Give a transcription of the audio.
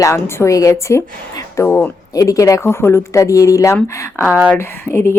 Lunch হয়ে গেছে। তো এদিকে দেখো হলুদটা দিয়ে দিলাম, আর এদিকে।